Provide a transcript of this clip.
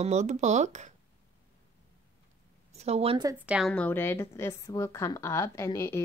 Download the book. So once it's downloaded, this will come up, and it